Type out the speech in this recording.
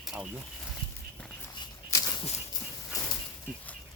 เอาอยู่